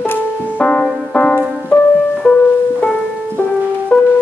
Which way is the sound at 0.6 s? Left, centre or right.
Centre.